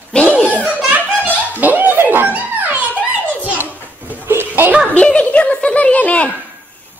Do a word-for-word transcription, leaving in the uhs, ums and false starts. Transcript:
Benim yüzümden. Tabii. Benim yüzümden. Oraya değil mi anneciğim? Eyvah, biri de gidiyor mısırları yemeye.